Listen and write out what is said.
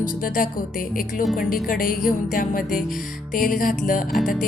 सुद्धा दाखवते. एक लोखंडी कढई घेऊन त्यामध्ये तेल घातलं. आता ते.